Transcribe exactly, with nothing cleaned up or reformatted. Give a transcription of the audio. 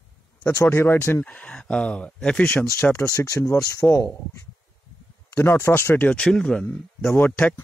That's what he writes in uh, Ephesians chapter six in verse four. Do not frustrate your children. The word tekne.